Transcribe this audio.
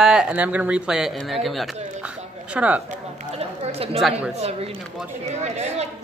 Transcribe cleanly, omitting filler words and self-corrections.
And then I'm gonna replay it, and they're gonna be like, shut up. Exact words. Ever gonna watch your.